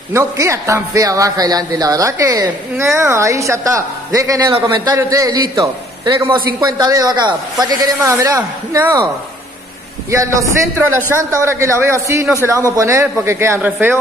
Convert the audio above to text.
No queda tan fea baja adelante, la verdad que no, ahí ya está. Dejen en los comentarios ustedes, listo. Tenés como 50 dedos acá. ¿Para qué querés más? Mirá, no. Y a los centros de la llanta, ahora que la veo así, no se la vamos a poner porque quedan re feo.